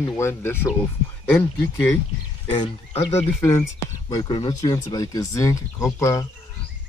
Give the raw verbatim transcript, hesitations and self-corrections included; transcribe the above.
One ratio of N P K and other different micronutrients like zinc, copper.